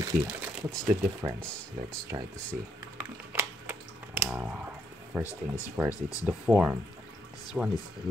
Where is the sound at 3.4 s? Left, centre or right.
Centre.